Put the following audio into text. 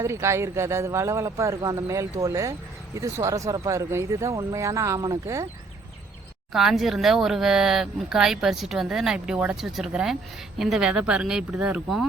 மாதிரி காய் இருக்காது, அது வளவளப்பாக இருக்கும் அந்த மேல் தோல். இது சொர சொரப்பாக இருக்கும். இதுதான் உண்மையான ஆமணக்கு. காஞ்சிருந்த ஒரு காய் பறிச்சுட்டு வந்து நான் இப்படி உடச்சி வச்சுருக்கிறேன். இந்த விதை பாருங்கள், இப்படி தான் இருக்கும்.